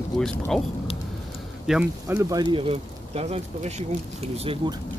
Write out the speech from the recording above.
Wo ich es brauche. Die haben alle beide ihre Daseinsberechtigung, finde ich sehr gut.